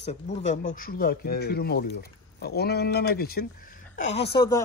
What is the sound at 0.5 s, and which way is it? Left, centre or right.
Speech, left.